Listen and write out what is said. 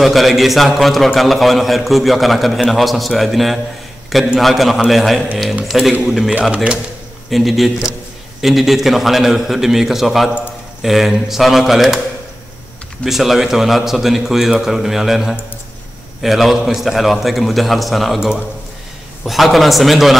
Kale geesaha controlkan la qaban, waxaa copy oo kale aan ka bixina, hoosan soo aadinaya. Kadibna halkan waxaan leeyahay xilliga uu dhameeyey ardayga, end date-ka. End date-kan waxaan leenahay wuxuu dhameeyey, kasoo qaad saan oo kale, bisha 12aad 31deeda oo kale uu dhameeyay aan leenahay, 2023-ka, muddo hal sano ago ah. Waxaa kaloo aan samayn doonaa.